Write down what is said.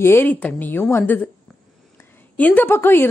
ஏரி தண்ணியும் வந்தது. இந்த பக்கம்.